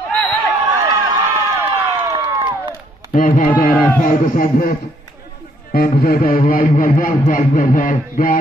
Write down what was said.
अङ्क।